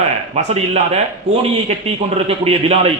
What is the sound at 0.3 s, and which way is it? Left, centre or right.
A man's voice, right.